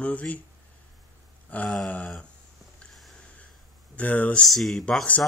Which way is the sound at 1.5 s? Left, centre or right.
Left.